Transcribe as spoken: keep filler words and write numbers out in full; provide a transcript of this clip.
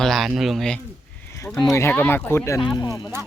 หลานลุงเอ้ย มือแท้ก็มาขุดอัน